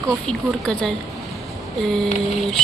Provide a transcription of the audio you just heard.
Taką figurkę za